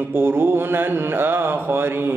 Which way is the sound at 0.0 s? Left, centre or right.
Right.